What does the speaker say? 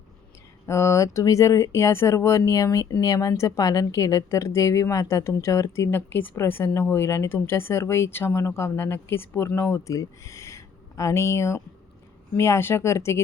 तुम्ही जर या सर्व नियमांचं पालन केलं तर देवी माता तुमच्यावरती नक्कीच प्रसन्न होईल आणि तुमच्या सर्व इच्छा मनोकामना नक्कीच पूर्ण होतील. आणि मी आशा करते की.